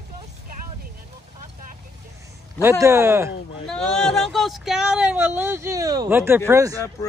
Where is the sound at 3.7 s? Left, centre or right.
Centre.